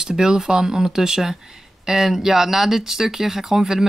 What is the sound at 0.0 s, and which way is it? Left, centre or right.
Speech, centre.